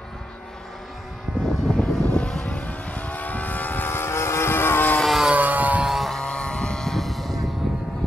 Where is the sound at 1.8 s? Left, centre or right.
Left.